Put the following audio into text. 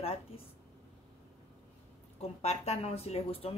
Gratis. Compártanos si les gustó.